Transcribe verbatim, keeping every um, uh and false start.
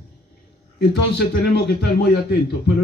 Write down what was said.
Entonces tenemos que estar muy atentos. Pero